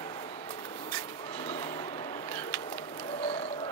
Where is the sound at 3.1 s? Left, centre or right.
Left.